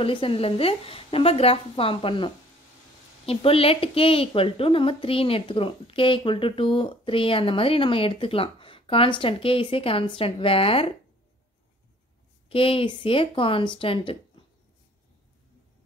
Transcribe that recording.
சொல்யூஷன்லேருந்து நம்ம graph form பண்ணணும். இப்போ let K equal to நம்ம 3ன்னு எடுத்துக்கிறோம். K equal to 2, 3 அந்த மாதிரி நம்ம எடுத்துக்கலாம். Constant, k is a constant, where k is a constant.